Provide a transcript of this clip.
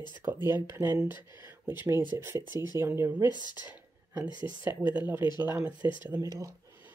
It's got the open end, which means it fits easily on your wrist. And this is set with a lovely little amethyst at the middle.